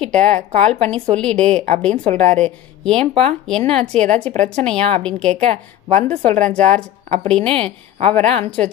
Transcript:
கிட்ட கால் பண்ணி சொல்லிடு அப்படின்னு சொல்கிறாரு. ஏன்பா என்னாச்சு, ஏதாச்சும் பிரச்சனையா அப்படின்னு கேட்க, வந்து சொல்கிறேன் ஜார்ஜ் அப்படின்னு அவரை அமுச்சு.